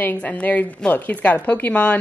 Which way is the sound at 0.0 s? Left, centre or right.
Left.